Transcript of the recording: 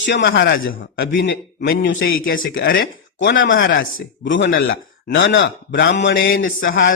મહારાજ? અભિમન્યુ છે એ કહે છે કે અરે, કોના મહારાજ છે? બૃહન્નલા: ન ન બ્રાહ્મણેન.